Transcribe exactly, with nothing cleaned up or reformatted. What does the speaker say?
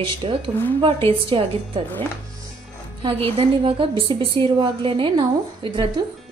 ತುಂಬ ಟೇಸ್ಟಿ ಆಗಿರ್ತದೆ. ಹಾಗೆ ಇದನ್ನಿವಾಗ ಬಿಸಿ ಬಿಸಿ ಇರುವಾಗಲೇ ನಾವು ಇದರದ್ದು.